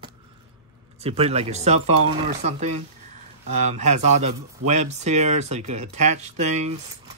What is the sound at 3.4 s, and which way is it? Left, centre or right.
Speech, right.